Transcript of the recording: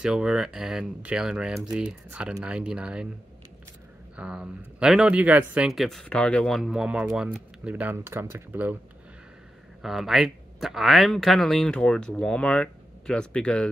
Silver and Jalen Ramsey out of 99. Let me know what you guys think if Target won, Walmart won. Leave it down in the comment section below. I'm kind of leaning towards Walmart just because.